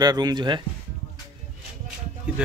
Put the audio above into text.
Room जो है इधर।